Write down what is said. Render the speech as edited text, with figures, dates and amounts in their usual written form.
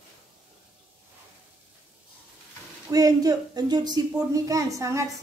Kuih enjut siput ni kan sangat.